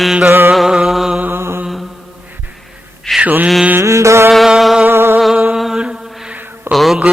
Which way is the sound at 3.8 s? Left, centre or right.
Right.